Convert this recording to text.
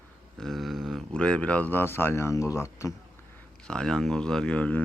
Buraya biraz daha salyangoz attım. Salyangozlar gördüğünüz